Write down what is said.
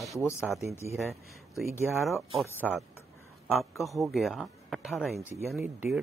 तो वो 7 इंची है। तो 11 और 7 आपका हो गया 18 इंची, यानी 1.5।